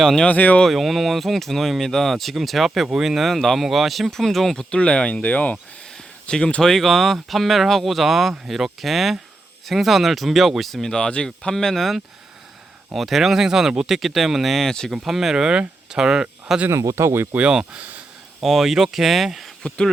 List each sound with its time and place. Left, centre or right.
0.3 s speech: left
0.7 s speech: centre
4.7 s speech: centre
6.2 s speech: centre
15.0 s speech: centre
16.6 s speech: right
17.5 s a sound: centre
18.4 s speech: centre
19.6 s speech: centre